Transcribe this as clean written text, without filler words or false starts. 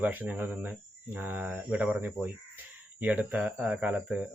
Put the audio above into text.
ഭാഷ ഞങ്ങളിൽ നിന്ന് വിട പറഞ്ഞു പോയി. ഈ അടുത്ത കാലത്ത്.